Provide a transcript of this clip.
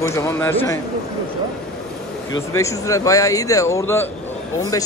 Kocaman mercan. Kilosu 500 lira bayağı iyi de orada 15.